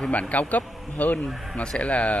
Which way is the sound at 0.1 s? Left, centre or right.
Left.